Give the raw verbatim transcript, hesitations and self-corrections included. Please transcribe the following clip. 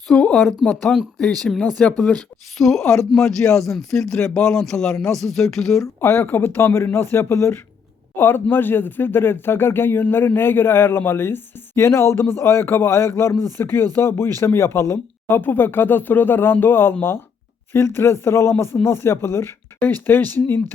Su arıtma tank değişimi nasıl yapılır? Su arıtma cihazın filtre bağlantıları nasıl sökülür? Ayakkabı tamiri nasıl yapılır? Arıtma cihazı filtre takarken yönleri neye göre ayarlamalıyız? Yeni aldığımız ayakkabı ayaklarımızı sıkıyorsa bu işlemi yapalım. Tapu ve kadastroda randevu alma. Filtre sıralaması nasıl yapılır? PlayStation.